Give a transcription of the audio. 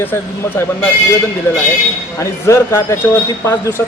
साहेब साहेबांना निवेदन दिलेलं आहे आणि जर का त्याच्यावरती 5 दिवसात.